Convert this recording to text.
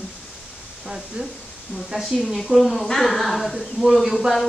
Patu. Mo tashi nye kolo mo mologe ubalo.